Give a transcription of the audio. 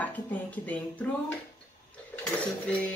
Que tem aqui dentro? Deixa eu ver.